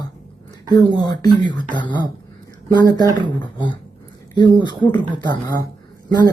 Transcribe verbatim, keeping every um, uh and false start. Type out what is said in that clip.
இவங்க டிவி கொடுத்தாங்க, நாங்கள் தேட்டர் கொடுப்போம். இவங்க ஸ்கூட்ரு கொடுத்தாங்க, நாங்கள்.